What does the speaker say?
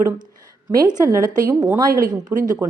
விடும். மேய்ச்சல் நிலத்தையும் ஓநாய்களையும் புரிந்து கொண்ட.